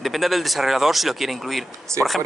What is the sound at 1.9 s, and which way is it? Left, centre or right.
Speech, right.